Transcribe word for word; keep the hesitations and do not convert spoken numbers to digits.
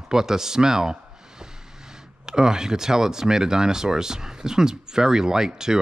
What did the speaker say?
But the smell, oh, you could tell it's made of dinosaurs. This one's very light too.